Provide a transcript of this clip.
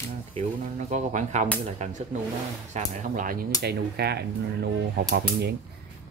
Nó kiểu nó có cái khoảng không với lại tần suất nu nó sau này nó không lại những cái cây nu khác, nu hột hột nhuyễn nhuyễn.